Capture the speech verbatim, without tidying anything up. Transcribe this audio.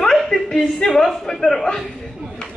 Дозвольте пісню вам подарувати.